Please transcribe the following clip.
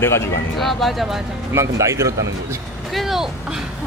돼가지고 가는 거야. 아, 맞아 맞아. 그만큼 나이 들었다는 거지. 그래서.